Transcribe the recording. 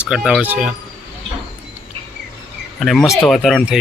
કરતા હોય છે અને મસ્ત વાતાવરણ થઈ.